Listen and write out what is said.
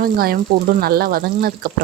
வெங்காயம் பூண்டும் நல்லா வதங்கினதுக்கப்புறம்.